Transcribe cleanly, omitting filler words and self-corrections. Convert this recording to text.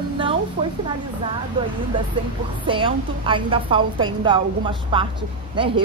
Não foi finalizado ainda 100%, ainda falta ainda algumas partes, né,